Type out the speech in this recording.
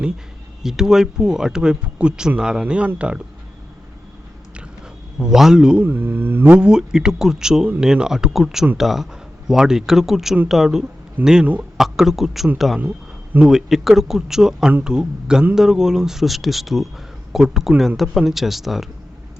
ఇటువైపు అటువైపు కూర్చున్నారని అంటాడు. వాళ్ళు నువ్వు ఇటు కూర్చో, నేను అటు కూర్చుంటా, వాడు ఇక్కడ కూర్చుంటాడు, నేను అక్కడ కూర్చుంటాను, నువ్వు ఇక్కడ కూర్చో అంటూ గందరగోళం సృష్టిస్తూ కొట్టుకునేంత పని చేస్తారు.